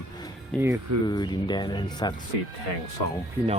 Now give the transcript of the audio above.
นี่คือดินแดนอันศักดิ์สิทธิ์แห่งสองพี่น้อง